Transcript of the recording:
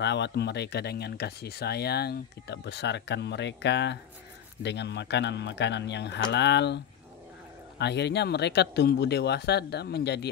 Rawat mereka dengan kasih sayang, kita besarkan mereka dengan makanan-makanan yang halal. Akhirnya mereka tumbuh dewasa dan menjadi